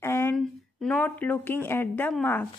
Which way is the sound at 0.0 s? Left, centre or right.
Left.